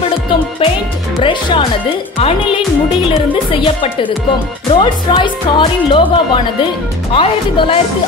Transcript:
பயன்படுத்தும் paint brush ஆனது அணிலின் முடியிலிருந்து செய்யப்பட்டிருக்கும். ரோல்ஸ் ராய்ஸ் காரின் லோகோவானது 1900.